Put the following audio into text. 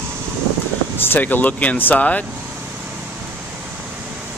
Let's take a look inside.